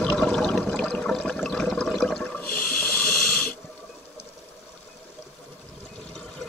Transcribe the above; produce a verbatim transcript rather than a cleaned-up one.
(no speech)